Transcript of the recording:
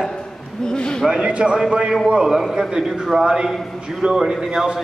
Right? You tell anybody in the world, I don't care if they do karate, judo, or anything else.